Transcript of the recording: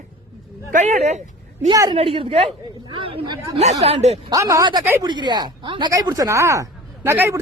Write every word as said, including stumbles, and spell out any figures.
கையெடு. நீ யாரு நடிக்கிறதுக்கு? என்ன ஸ்டாண்டு? ஆமா, அத கை பிடிக்கிறியா? நான் கை பிடிச்சனா? நான் கை.